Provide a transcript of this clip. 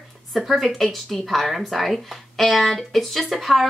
It's the Perfect HD powder, I'm sorry. And it's just a powder.